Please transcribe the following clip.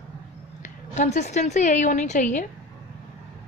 Consistency यही होनी चाहिए।